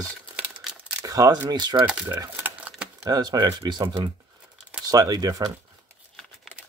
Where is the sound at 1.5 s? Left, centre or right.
Right.